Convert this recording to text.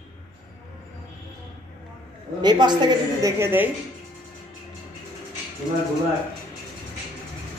এই পাশ থেকে যদি দেখে দেই।